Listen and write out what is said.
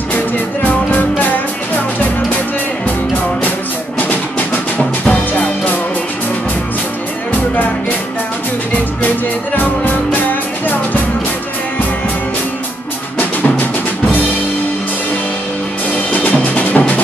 Gritty, they don't look back, they don't take no pity, and you don't ever set a rule. That's how it goes, living in the city. Everybody getting down to the nitty gritty. They don't look back, they don't take no pity.